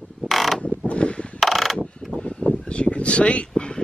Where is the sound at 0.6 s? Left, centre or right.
Left.